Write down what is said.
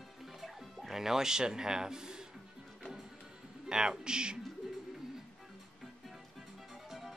I know I shouldn't have. Ouch.